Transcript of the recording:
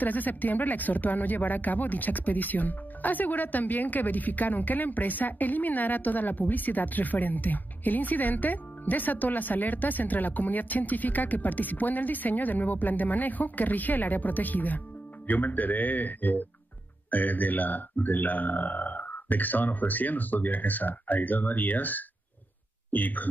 3 de septiembre la exhortó a no llevar a cabo dicha expedición. Asegura también que verificaron que la empresa eliminara toda la publicidad referente. El incidente desató las alertas entre la comunidad científica que participó en el diseño del nuevo plan de manejo que rige el área protegida. Yo me enteré de que estaban ofreciendo estos viajes a Islas Marías y pues